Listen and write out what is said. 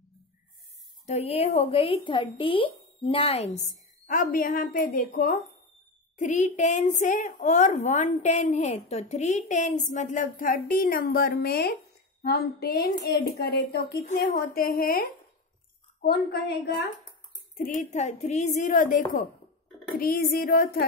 तो ये हो गई 39। अब यहाँ पे देखो 3 टेन्स है और 1 टेन है, तो 3 टेन्स मतलब 30 नंबर में हम 10 ऐड करें तो कितने होते हैं, कौन कहेगा? 3 3 0, देखो 3 0।